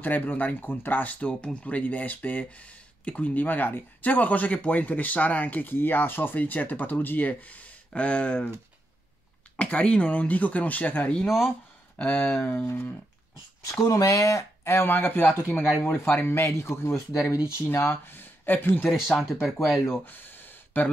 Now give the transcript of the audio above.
Potrebbero andare in contrasto, punture di vespe, e quindi magari c'è qualcosa che può interessare anche chi soffre di certe patologie. È carino, non dico che non sia carino. Secondo me è un manga più adatto a chi magari vuole fare medico, chi vuole studiare medicina, è più interessante per quello. Per